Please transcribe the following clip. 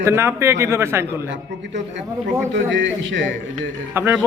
তো না পেয়ে কিভাবে সাইন করলেন? প্রকৃত যে ইসে যে আপনার।